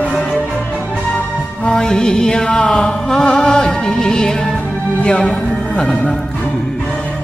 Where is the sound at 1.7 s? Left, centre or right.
Centre.